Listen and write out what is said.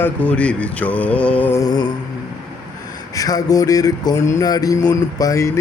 সাগরের জল। সাগরের কন্যা রিমন পাইনে।